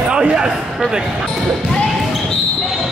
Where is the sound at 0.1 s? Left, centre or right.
Right.